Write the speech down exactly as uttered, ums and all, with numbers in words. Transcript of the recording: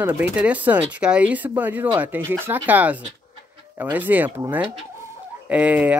Bem interessante. Que aí esse bandido, ó, tem gente na casa. É um exemplo, né? É,